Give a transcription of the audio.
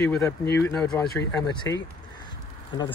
With a new No Advisory MOT, another.